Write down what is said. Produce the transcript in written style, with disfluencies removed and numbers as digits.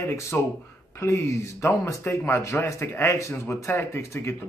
So please don't mistake my drastic actions with tactics to get the